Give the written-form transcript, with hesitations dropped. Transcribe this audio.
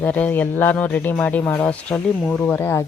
ಎಲ್ಲನೂ ರೆಡಿ ಮಾಡಿ ಮಾಡೋ ಅಷ್ಟರಲ್ಲಿ 3:30 ಆಗಿ.